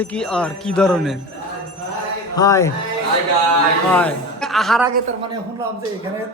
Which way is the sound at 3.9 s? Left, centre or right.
Centre.